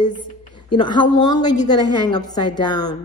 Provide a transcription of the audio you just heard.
You know, how long are you going to hang upside down?